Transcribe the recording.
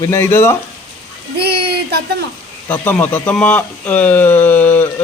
പിന്നെ ഇതേതാ? ഇത് തത്തമ്മ. തത്തമ്മ. തത്തമ്മ.